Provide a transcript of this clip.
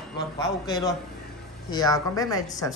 Luôn, quá ok luôn. Thì con bếp này sản